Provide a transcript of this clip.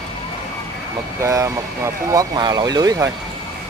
Mực Phú Quốc mà lội lưới thôi.